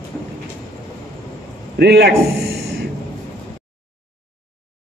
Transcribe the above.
Relax.